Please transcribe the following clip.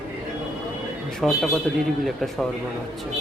শহরটা কত নিরিবিলি একটা শহর মনে হচ্ছে।